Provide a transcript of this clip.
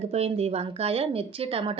అయిపోయింది. వంకాయ, మిర్చి, టమాటా.